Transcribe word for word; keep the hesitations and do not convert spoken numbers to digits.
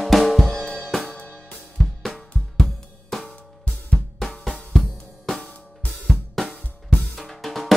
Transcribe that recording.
(no speech)